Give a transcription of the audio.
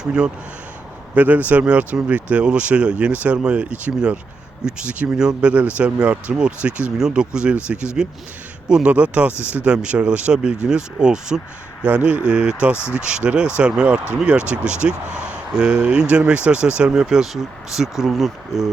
Milyon. Bedelli sermaye artırımı birlikte ulaşacak yeni sermaye 2 milyar 302 milyon, bedelli sermaye artırımı 38 milyon 958 bin. Bunda da tahsisli denmiş arkadaşlar, bilginiz olsun. Yani tahsisli kişilere sermaye artırımı gerçekleşecek. İncelemek isterseniz Sermaye Piyasası Kurulu'nun